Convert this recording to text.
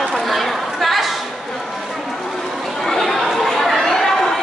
คนนั้นอะ